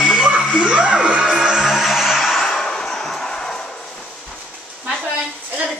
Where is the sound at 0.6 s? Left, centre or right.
Right; by 2.4 s centre.